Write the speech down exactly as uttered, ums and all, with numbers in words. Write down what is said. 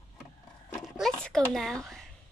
Let's go now.